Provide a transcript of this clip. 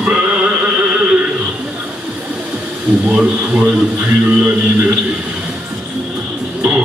Mer. Au moins le foie depuis la liberté.